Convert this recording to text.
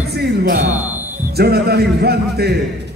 Silva, Jonathan Infante.